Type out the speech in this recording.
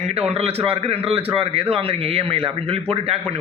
என்கிட்ட 1.5 லட்ச ரூபா இருக்குது, 2.5 லட்ச ரூபா இருக்குது, எது வாங்குறீங்க இஎம்ஐயில் அப்படின்னு சொல்லி போட்டு டேக் பண்ணி.